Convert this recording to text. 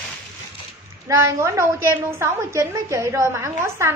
Rồi ngố nu cho em luôn 69 mấy chị. Rồi mã ngố xanh.